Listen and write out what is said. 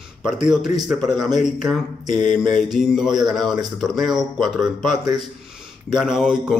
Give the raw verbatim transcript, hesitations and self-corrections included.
Partido triste para el América. Eh, Medellín no había ganado en este torneo, cuatro empates. Gana hoy con